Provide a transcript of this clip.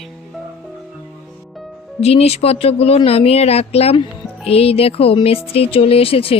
জিনিসপত্রগুলো নামিয়ে রাখলাম। এই দেখো মিস্ত্রি চলে এসেছে।